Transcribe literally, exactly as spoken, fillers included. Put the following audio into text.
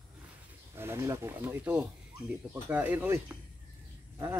Kala nila kung ano ito. Hindi ito pagkain, oy. Ah.